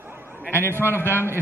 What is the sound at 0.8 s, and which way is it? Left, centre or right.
Speech, left.